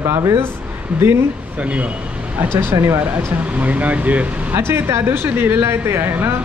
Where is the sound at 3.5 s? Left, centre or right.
Right.